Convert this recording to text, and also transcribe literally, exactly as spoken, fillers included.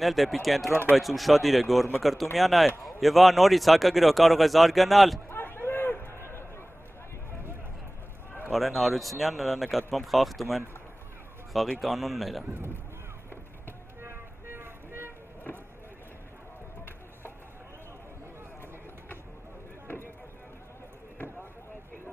Դեպի կենտրոն, բայց ուշադիր է Գոռ Մկրտումյանը եւ ահա նորից հակագրոհ կարող է զարգանալ։ Կարեն Հարությունյան, նրա նկատմամբ խախտում են խաղի կանոնները։